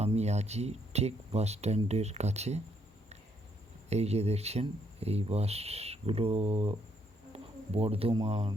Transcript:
আমি আছি ঠিক বাস স্ট্যান্ডের কাছে। এই যে দেখছেন, এই বাসগুলো বর্ধমান।